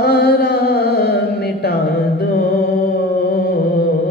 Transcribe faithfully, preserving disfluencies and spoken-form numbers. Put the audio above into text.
मिटा दो।